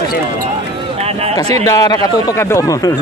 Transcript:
Kasi da nakatutok ka doon.